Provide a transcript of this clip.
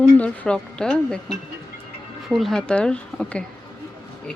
সুন্দর ফ্রকটা দেখুন, ফুল হাতার। ওকে।